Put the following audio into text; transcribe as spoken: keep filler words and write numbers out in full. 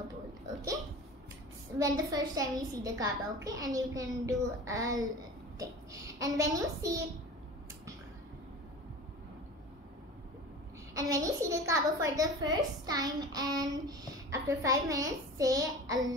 Okay, when the first time you see the Kaaba, okay, and you can do a thing. And when you see and when you see the Kaaba for the first time, and after five minutes, say.